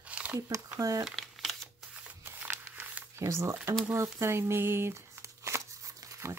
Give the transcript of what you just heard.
Paper clip. Here's a little envelope that I made with